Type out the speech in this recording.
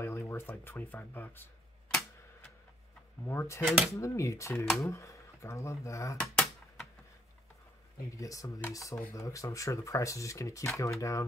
Only worth like 25 bucks. More 10s in the Mewtwo. Gotta love that. Need to get some of these sold though, because I'm sure the price is just going to keep going down.